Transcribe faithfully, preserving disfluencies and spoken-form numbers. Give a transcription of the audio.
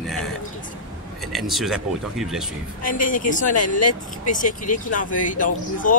Une, une chose importante qui nous suivre. Une dernière question, il y a une lettre qui peut circuler, qui l'a envoyée dans le bureau.